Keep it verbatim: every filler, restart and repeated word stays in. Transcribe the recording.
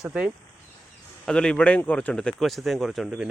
വശത്തെയും അതുപോലെ ഇവിടെയും കുറച്ചുണ്ട്, തെക്ക് വശത്തെയും കുറച്ചുണ്ട്. പിന്നെ.